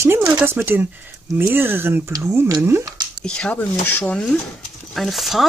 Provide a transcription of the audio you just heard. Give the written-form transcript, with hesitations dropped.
Ich nehme mal das mit den mehreren Blumen. Ich habe mir schon eine Farbe.